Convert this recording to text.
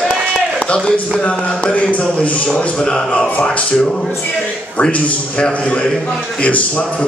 Now, Dave's been on many television shows. He's been on Fox 2, Regis and Kathie Lee. He has slept with